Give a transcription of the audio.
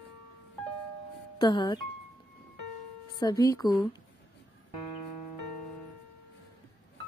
तहत सभी को।